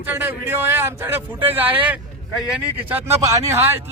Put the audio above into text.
आमच्याकडे व्हिडिओ आहे, आमच्याकडे फुटेज आहे का यांनी खिशातनं आणि हा इथला.